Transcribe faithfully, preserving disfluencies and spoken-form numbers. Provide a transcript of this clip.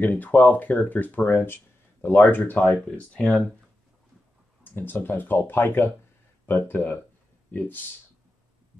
Getting twelve characters per inch. The larger type is ten, and sometimes called pica, but uh, it's